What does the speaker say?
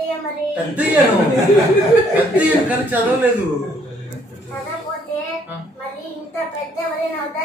మరి పెద్దయ్యాను, పెద్దయ్యాను కానీ చదవలేదు. చదవకపోతే మళ్ళీ ఇంత పెద్ద ఎవరైనా.